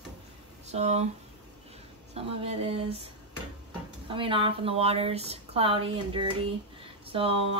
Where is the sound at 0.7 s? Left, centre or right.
Right.